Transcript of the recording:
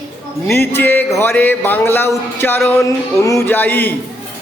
নিচে ঘরে বাংলা উচ্চারণ অনুযায়ী।